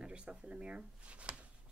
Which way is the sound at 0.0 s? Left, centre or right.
Centre.